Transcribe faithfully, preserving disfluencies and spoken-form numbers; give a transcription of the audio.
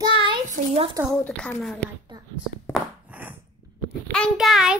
Guys, so you have to hold the camera like that. And guys,